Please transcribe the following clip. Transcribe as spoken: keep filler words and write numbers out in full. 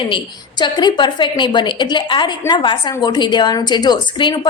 નહીં, ચકરી પરફેક્ટ નહીં બને. એટલે આ રીતના વાસણ ગોઠવી દેવાનું છે. જો સ્ક્રીન ઉપર.